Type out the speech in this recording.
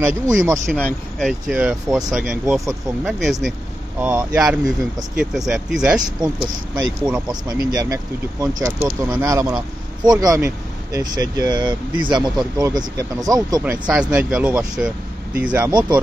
Egy új masinánk, egy Volkswagen Golfot fogunk megnézni. A járművünk az 2010-es, pontos melyik hónap, azt majd mindjárt megtudjuk Concertótól, mert nálam van a forgalmi, és egy dízelmotor dolgozik ebben az autóban, egy 140 lovas dízelmotor.